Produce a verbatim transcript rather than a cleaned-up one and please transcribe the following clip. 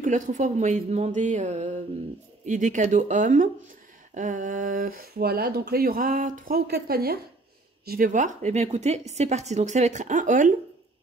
Que l'autre fois, vous m'avez demandé euh, des cadeaux hommes. Euh, voilà, donc là, il y aura trois ou quatre panières. Je vais voir. Eh bien, écoutez, c'est parti. Donc, ça va être un haul.